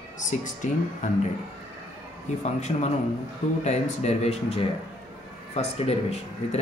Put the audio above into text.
1600. ఈ ఫంక్షన్ మనం 2 times derivation చేయాలి. First derivation with